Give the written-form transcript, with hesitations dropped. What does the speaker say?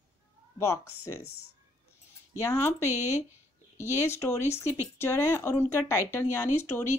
boxes. यहाँ पे ये स्टोरीज की पिक्चर है और उनका टाइटल यानी स्टोरी।